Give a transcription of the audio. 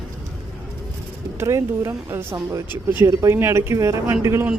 ഇത്രയും ദൂരം അത് സംഭവിച്ചു. ഇപ്പോൾ ചിലപ്പോൾ ഇതിനിടയ്ക്ക് വേറെ വണ്ടികളും.